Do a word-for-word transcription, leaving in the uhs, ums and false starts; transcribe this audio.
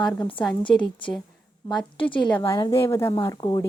മാർഗം സഞ്ചരിച്ച് മറ്റു ചില വനദേവതമാർ കൂടി.